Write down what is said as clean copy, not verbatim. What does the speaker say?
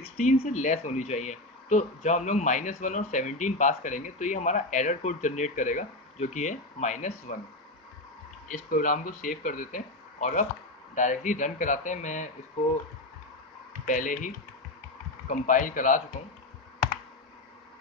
16 से लेस होनी चाहिए। तो जब हम लोग -1 और 17 पास करेंगे तो ये हमारा error code generate करेगा जो कि है -1। इस प्रोग्राम को सेव कर देते हैं और अब डायरेक्टली रन कराते हैं। मैं इसको पहले ही कंपाइल करा चुका हूँ।